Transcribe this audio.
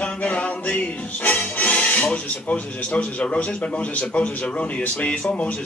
Tongue around these. Moses supposes his toes are roses, but Moses supposes erroneously, for Moses.